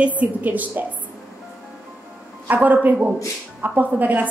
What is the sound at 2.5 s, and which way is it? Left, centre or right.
A woman's voice, right.